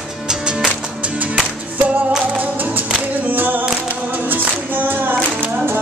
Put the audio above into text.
Fall in love tonight.